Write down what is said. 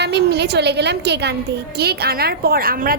আমি মিলে চলে গেলাম কেক আনতে। কেক আনার পর আমরা।